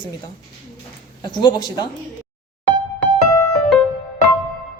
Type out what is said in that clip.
국어 봅시다.